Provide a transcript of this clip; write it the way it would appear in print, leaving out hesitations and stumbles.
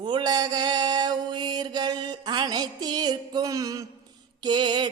உலக உயிர்கள் அனைத்திற்கும்.